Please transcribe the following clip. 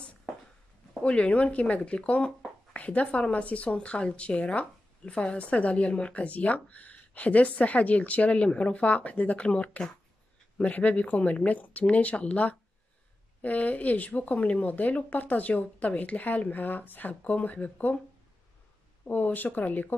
والعنوان كما قلت لكم حدا pharmacie centrale دشيره، الصيدلية المركزية، حدا الساحة ديال الدشيره اللي معروفة حدا داك المركب. مرحبا بكم البنات، نتمنى ان شاء الله يعجبكم les modèles وبارطاجيو بطبيعة الحال مع صحابكم وحبابكم، وشكرا لكم.